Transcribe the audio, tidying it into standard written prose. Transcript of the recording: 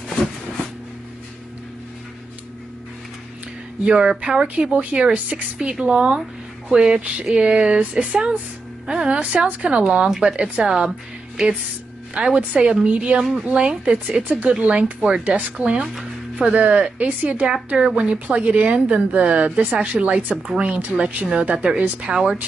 Your power cable here is 6 feet long, which is, it sounds, I don't know, it sounds kind of long, but it's I would say a medium length. It's a good length for a desk lamp. For the AC adapter, when you plug it in, then this actually lights up green to let you know that there is power.